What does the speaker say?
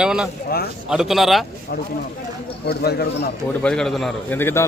ఏమన్నా అడుగుతున్నారా? అడుగుతున్నారు, 1.10కి అడుగుతున్నారు. 1.10కి అడుగుతున్నారు. ఎందుకు?